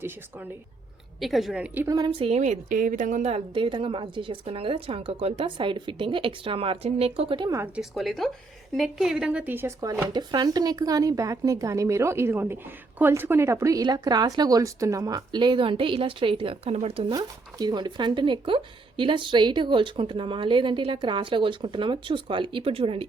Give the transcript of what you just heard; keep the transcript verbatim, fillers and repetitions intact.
చేసేసుకోండి. ఇక్కడ చూడండి, ఇప్పుడు మనం సేమ్ ఏ విధంగా ఉందో అదే విధంగా మార్క్ చేసేసుకున్నాం కదా. చంక కొలత, side fitting, extra margin, neck ఒకటి మార్క్ చేసుకోలేదు. నెక్ ఏ విధంగా తీసేసుకోవాలి అంటే ఫ్రంట్ నెక్ కానీ బ్యాక్ నెక్ కానీ మీరు ఇదిగోండి కొలుచుకునేటప్పుడు ఇలా క్రాస్లో కొలుస్తున్నామా, లేదు అంటే ఇలా స్ట్రైట్గా కనబడుతుందా? ఇదిగోండి, ఫ్రంట్ నెక్ ఇలా స్ట్రైట్గా కొలుచుకుంటున్నామా లేదంటే ఇలా క్రాస్లో కొలుచుకుంటున్నామా చూసుకోవాలి. ఇప్పుడు చూడండి.